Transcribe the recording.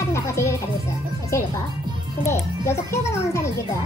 카드는 아빠가 제일 가지고 있어. 제일 높아. 근데 여기서 pair가 나오는 사람이 이길 거야.